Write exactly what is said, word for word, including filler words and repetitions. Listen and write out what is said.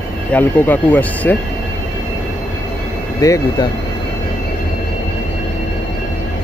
অ্যালকো কাকু আসছে, দে গুতা।